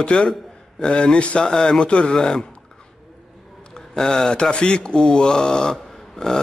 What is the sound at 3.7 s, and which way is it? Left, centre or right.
Speech, centre.